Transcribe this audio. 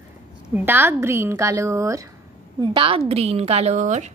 Dark green color, dark green color.